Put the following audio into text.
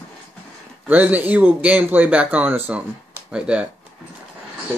Resident Evil gameplay back on or something like that. So.